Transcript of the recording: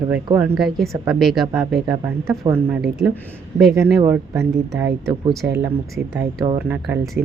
ಬರಬೇಕು. ಹಂಗಾಗಿ ಸ್ವಲ್ಪ ಬೇಗ ಬಾ ಬೇಗ ಬಾ ಅಂತ ಫೋನ್ ಮಾಡಿದ್ಲು. ಬೇಗನೆ ಹೊರ್ಟು ಬಂದಿದ್ದಾಯಿತು, ಪೂಜೆ ಎಲ್ಲ ಮುಗಿಸಿದ್ದಾಯಿತು, ಅವ್ರನ್ನ ಕಳಿಸಿ.